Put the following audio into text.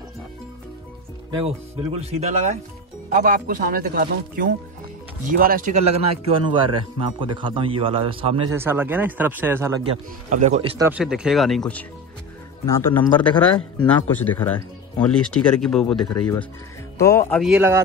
देखो बिल्कुल सीधा लगा है। अब आपको सामने दिखाता हूँ क्यों ये वाला स्टिकर लगना क्यों अनिवार्य है। मैं आपको दिखाता हूँ, ये वाला सामने से ऐसा लग गया ना, इस तरफ से ऐसा लग गया। अब देखो इस तरफ से दिखेगा नहीं कुछ, ना तो नंबर दिख रहा है ना कुछ दिख रहा है, ओनली स्टिकर की वो दिख रही है बस। तो अब ये लगा।